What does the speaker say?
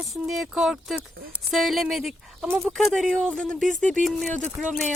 Diye korktuk. Söylemedik. Ama bu kadar iyi olduğunu biz de bilmiyorduk Romeo.